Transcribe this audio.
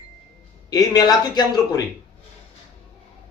এই মেলাকে কেন্দ্র করে।